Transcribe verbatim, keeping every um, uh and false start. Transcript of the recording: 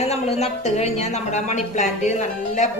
നമ്മൾ നട്ട് കഴിഞ്ഞാൽ നമ്മുടെ മണി പ്ലാന്റ് നല്ല.